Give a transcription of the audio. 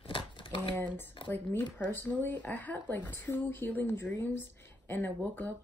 And like me personally, I had like 2 healing dreams and I woke up.